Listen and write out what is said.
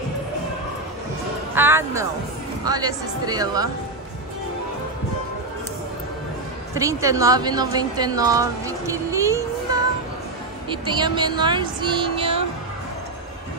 Ah, não. Olha essa estrela. R$ 39,99. Que linda! E tem a menorzinha.